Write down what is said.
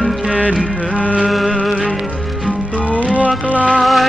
เช่นเคย ตัวไกล